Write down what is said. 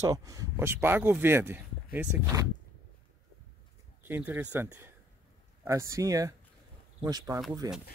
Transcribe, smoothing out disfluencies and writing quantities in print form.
Só, o aspargo verde, esse aqui. Que interessante. Assim é o aspargo verde.